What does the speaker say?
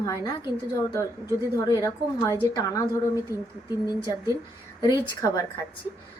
হয় না। কিন্তু যদি ধরো এরকম হয় যে টানা ধরো আমি 3 দিন 4 দিন রিচ খাবার খাচ্ছি,